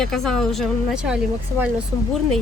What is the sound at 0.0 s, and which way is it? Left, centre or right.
Speech, centre.